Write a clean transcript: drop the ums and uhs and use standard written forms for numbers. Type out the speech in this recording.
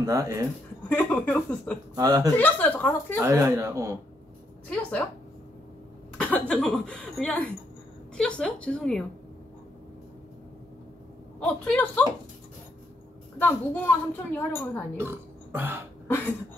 예. 왜 웃어요? 아, 틀렸어요. 저 가사 틀렸어요. 아니 아니라 어. 틀렸어요? 아, 잠깐만. 미안해. 틀렸어요? 죄송해요. 어, 틀렸어? 그 다음 무궁화 삼천리 화려강산 아니에요?